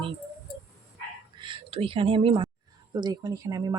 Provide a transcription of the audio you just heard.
তো দেখুন, এখানে আমি।